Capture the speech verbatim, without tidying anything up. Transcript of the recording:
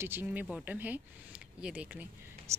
Stitching में bottom है, ये देख लें।